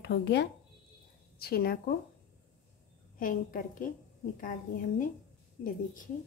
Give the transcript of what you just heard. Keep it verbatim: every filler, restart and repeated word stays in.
हो गया। छेना को हैंग करके निकाल लिया हमने। ये देखिए।